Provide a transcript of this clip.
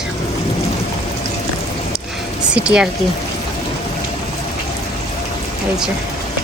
City আর কি। এই যে।